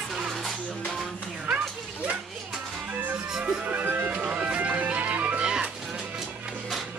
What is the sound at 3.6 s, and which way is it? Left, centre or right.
Music, right.